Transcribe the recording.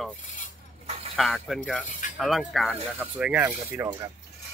ฉากเพิ่นก็อลังการนะครับ สวยงามครับพี่น้องครับ